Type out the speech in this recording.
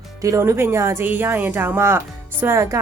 ဒီလိုအနုပညာကြေးရရင်တောင်မှစွမ်းက